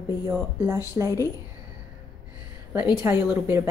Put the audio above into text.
Be your lash lady. Let me tell you a little bit about